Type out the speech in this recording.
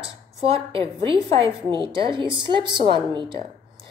for every 5 meter he slips 1 meter.